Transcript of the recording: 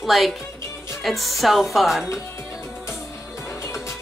Like, it's so fun.